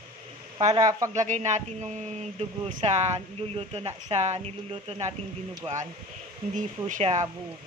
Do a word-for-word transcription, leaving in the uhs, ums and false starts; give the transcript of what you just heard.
Para paglagay natin ng dugo sa niluluto na, sa niluluto nating dinuguan, hindi po siya buo.